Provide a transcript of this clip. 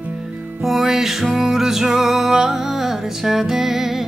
ওই সূর্য আর চাঁদে।